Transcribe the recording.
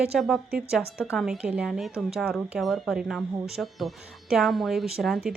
याच्या बाबतीत जास्त कामे केल्याने तुमच्या आरोग्यावर परिणाम होऊ शकतो, त्यामुळे विश्रांती.